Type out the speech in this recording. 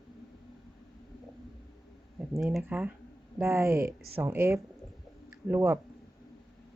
แบบนี้นะคะ ได้ 2F รวบ